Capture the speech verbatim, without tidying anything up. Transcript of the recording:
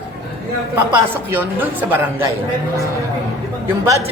Papasok yon dun sa barangay. Yung budget.